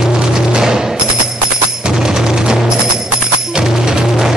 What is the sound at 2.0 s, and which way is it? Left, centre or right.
Music, right.